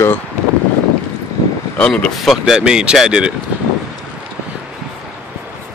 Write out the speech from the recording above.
Go. I don't know what the fuck that means. Chad did it.